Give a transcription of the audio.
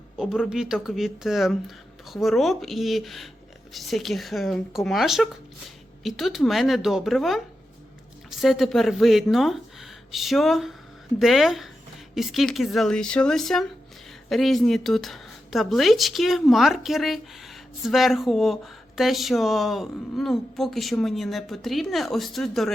Обробіток від хвороб і всяких комашок. І тут в мене добриво. Все тепер видно, що, де і скільки залишилося. Різні тут таблички, маркери. Зверху те, що, ну, поки що мені не потрібне. Ось тут, до